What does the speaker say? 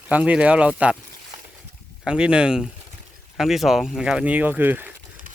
ครั้งที่แล้วเราตัด ครั้งที่หนึ่ง ครั้งที่สองนะครับอันนี้ก็คือ